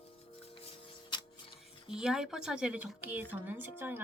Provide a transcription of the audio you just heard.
이 하이퍼차지를 적기 위해서는 색종이가.